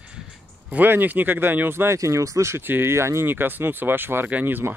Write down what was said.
Вы о них никогда не узнаете, не услышите, и они не коснутся вашего организма.